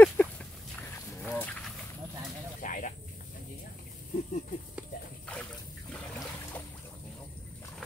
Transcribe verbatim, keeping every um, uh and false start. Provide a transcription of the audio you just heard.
Xài đó.